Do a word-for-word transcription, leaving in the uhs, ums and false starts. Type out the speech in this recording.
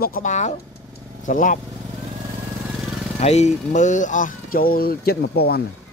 បុកក្បាលសន្លប់ហើយមើលអស់ចូលជិតមួយពាន់។